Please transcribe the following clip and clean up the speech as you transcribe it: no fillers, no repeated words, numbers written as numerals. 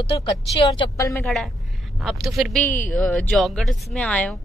तो कच्चे और चप्पल में खड़ा है, आप तो फिर भी जॉगर्स में आए हो।